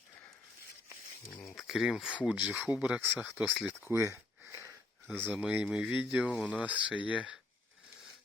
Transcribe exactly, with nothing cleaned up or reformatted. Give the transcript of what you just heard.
От, крім Фуджі Фубракса, хто слідкує за моїми відео, у нас ще є.